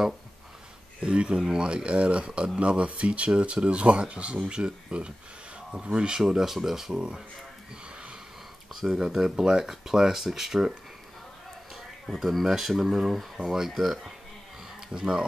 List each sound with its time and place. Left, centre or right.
1.0 s speech: right
6.2 s speech: centre
6.9 s speech: right
8.7 s speech: centre
12.1 s speech: centre
14.9 s speech: right